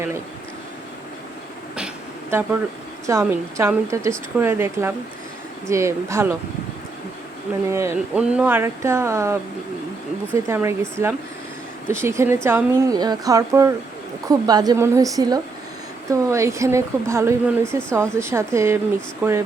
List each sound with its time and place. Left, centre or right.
3.1 s speech: centre
7.7 s speech: centre
10.5 s speech: centre